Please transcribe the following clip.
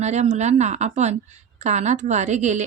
मुलांना आपण कानात वारे गेले.